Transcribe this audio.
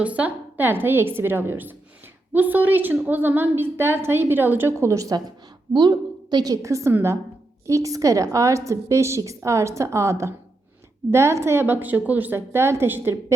Delta'yı eksi 1 alıyoruz. Bu soru için o zaman biz delta'yı 1 alacak olursak buradaki kısımda x kare artı 5x artı a'da delta'ya bakacak olursak delta eşittir.